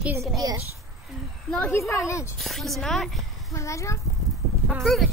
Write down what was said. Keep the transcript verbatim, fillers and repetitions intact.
He's like an edge. No, he's not an edge. He's not. Want to measure him? I'll prove it.